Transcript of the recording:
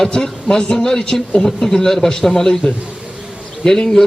Artık mazlumlar için umutlu günler başlamalıydı. Gelin.